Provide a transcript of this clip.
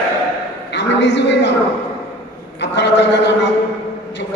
আমি নিজেও ইমাম, আপনারা জানেন আমি।